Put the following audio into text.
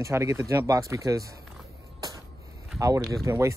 Try to get the jump box because I would have just been wasting.